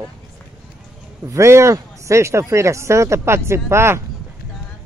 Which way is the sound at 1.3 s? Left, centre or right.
Right.